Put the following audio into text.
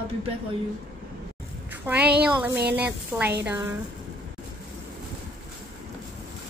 I'll prepare for you. 20 minutes later.